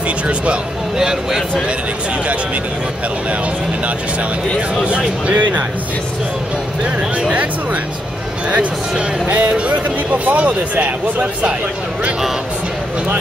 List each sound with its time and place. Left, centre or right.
0.9 s speech: centre
4.8 s speech: right
6.8 s speech: right
9.3 s speech: right